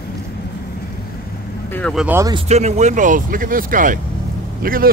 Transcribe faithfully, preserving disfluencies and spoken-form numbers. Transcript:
Here with all these tinted windows. Look at this guy. Look at this.